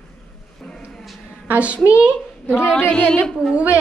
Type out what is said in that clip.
അശ്മി, എടി, എടി, എടി, എന്റെ പൂവേ.